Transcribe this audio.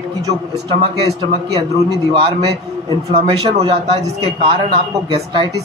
की जो स्टमक है, स्टमक की अंदरूनी दीवार में इन्फ्लामेशन हो जाता है, जिसके कारण आपको गैस्ट्राइटिस।